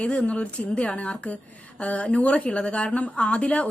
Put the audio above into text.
എന്നുള്ളൊരു ചിന്തയാണ് ആർക്ക്, നൂറയ്ക്കുള്ളത്. കാരണം ആദില